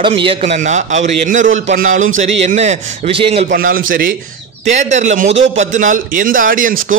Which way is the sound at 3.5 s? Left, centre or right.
Right.